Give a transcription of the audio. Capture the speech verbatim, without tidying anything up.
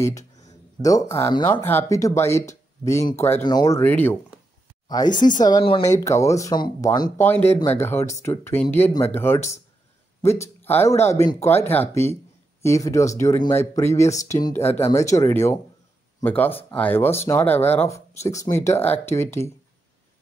Though I am not happy to buy it, being quite an old radio. I C seven one eight covers from one point eight megahertz to twenty-eight megahertz, which I would have been quite happy if it was during my previous stint at amateur radio, because I was not aware of six meter activity.